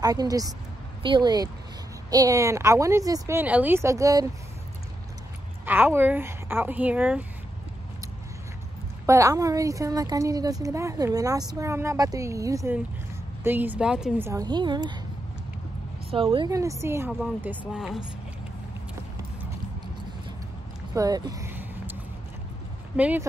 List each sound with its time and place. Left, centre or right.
0.0 s speech: centre
5.7 s speech: centre
9.0 s speech: centre
16.1 s speech: centre
20.9 s a sound: centre
22.9 s speech: centre